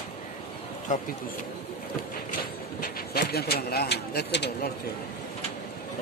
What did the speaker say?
6 piece 200। সব যন্ত্র দেখছো তো লড়ছে।